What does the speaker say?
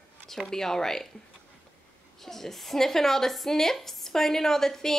She'll be all right. She's just sniffing all the sniffs, finding all the things.